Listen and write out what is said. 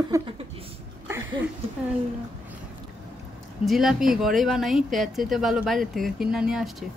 জিলাপি ঘরেই বানাই, তো এর চাইতে ভালো বাইরের থেকে কিনা নিয়ে আসছে।